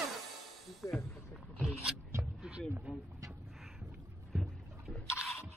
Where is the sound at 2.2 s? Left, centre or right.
Centre.